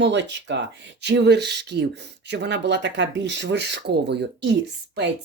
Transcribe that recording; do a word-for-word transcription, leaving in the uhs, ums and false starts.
Молочка чи вершків, щоб вона була така більш вершковою, і спеції.